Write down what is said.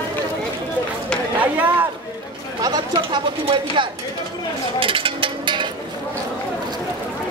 ভাইয়ান মাদারচোদ থাপো তুমি এদিকে।